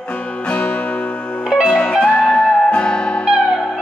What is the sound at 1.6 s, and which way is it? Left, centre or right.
Music, centre.